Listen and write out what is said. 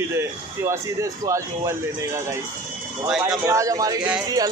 है कि वासी इसको आज मोबाइल लेने का गाइस। मोबाइल का आज हमारी डीसी।